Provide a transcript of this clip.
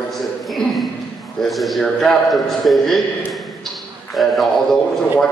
This is your captain speaking, and all those who want